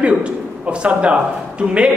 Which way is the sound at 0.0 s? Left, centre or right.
Right.